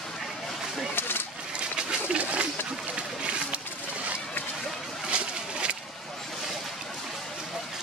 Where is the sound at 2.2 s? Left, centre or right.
Right.